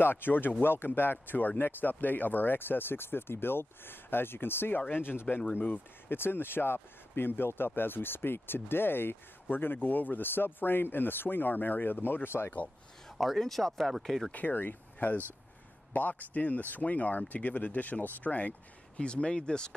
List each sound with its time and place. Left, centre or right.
0.0 s speech: left
5.4 s speech: left
6.0 s speech: left
13.2 s speech: centre
14.3 s speech: left
18.9 s speech: left